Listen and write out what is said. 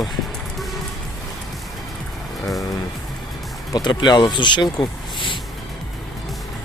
Потрапляло в сушилку.